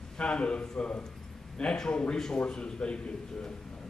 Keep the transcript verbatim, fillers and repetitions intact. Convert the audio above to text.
Kind of uh, natural resources they could uh,